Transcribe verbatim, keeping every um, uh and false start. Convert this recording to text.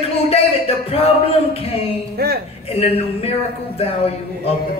Include David. The problem came in the numerical value of the